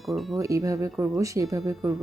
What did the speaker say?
করব, এইভাবে করব, সেইভাবে করব।